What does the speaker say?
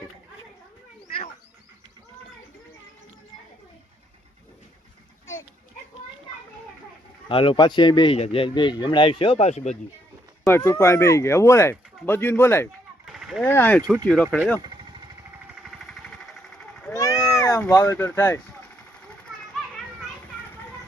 હાલો, પાછી અહીં બેસી જાય, બેસી. હમણાં આવશે હો પાછી બધી. ટૂંકમાં અહીં બેસી ગયા. બોલાય બધું, બોલાય. એ અહીં છૂટ્યું રખડે જો. એ આમ વાવેતર થાય.